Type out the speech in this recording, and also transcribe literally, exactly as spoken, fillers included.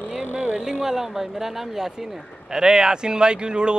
ये मैं वेल्डिंग वाला हूँ भाई, मेरा नाम यासीन है। अरे यासीन भाई क्यों झूठ।